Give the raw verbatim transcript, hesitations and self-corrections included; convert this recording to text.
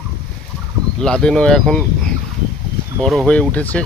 লাদেনও এখন বড় হয়ে উঠেছে।